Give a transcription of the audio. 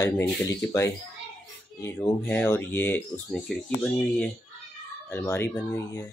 Main गली के पास ये रूम है और ये उसमें खिड़की बनी हुई है, अलमारी बनी हुई है।